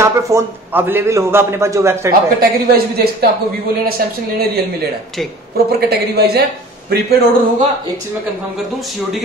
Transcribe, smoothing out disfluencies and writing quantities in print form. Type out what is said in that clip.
यहाँ पे phone available होगा अपने पास जो वेबसाइट आप कैटेगरी वाइज भी देख सकते हैं, आपको वीवो लेना, सैमसंग लेना, रियलमी लेना, ठीक, proper category wise है। प्रीपेड ऑर्डर होगा। एक चीज मैं कंफर्म कर दूं, सीओडी।